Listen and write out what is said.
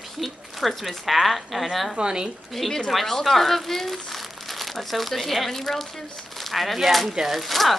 Pink Christmas hat and a funny pink and white scarf. Of his? Let's open it. Does he have any relatives? I don't know. Yeah, he does. Oh.